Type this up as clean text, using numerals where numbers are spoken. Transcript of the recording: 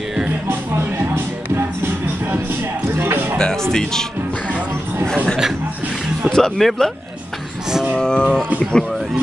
Bass Teach. What's up, Nibbler? Boy.